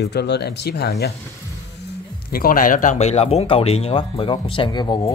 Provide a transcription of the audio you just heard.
Triệu trở lên em ship hàng nha. Những con này nó trang bị là 4 cầu điện nha các bác. Mời các bác cùng xem cái vỏ gỗ.